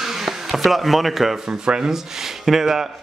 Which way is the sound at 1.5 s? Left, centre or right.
Right.